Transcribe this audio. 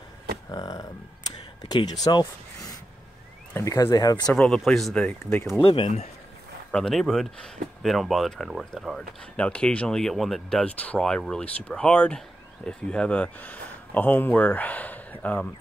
the cage itself. And because they have several other places they can live in around the neighborhood, they don't bother trying to work that hard. Now, occasionally you get one that does try really super hard. If you have a home where